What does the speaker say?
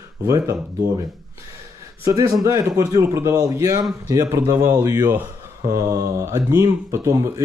в этом доме. Соответственно, да, эту квартиру продавал я. Я продавал ее одним, потом.